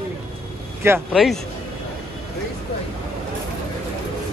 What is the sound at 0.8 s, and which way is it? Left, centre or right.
Speech, centre.